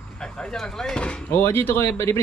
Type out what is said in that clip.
Saya jalan ke lain. Oh, Haji terus daripada